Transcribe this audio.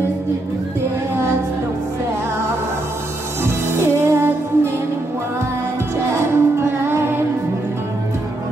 There's no sound. Isn't anyone trying to find me?